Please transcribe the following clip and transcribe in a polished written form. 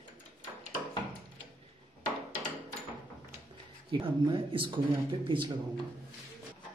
अब मैं इसको यहाँ पे पेच लगाऊंगा।